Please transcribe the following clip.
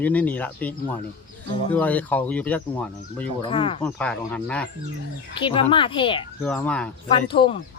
อยู่ในนี่ละปีงวดนี่ คือว่าเขาอยู่ไปจักงวดนี่บ่อยู่แล้ว มันพลาดของหันนะ คิดว่ามาแท้ คือว่ามา ฟันธง